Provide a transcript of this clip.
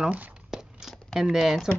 And then, so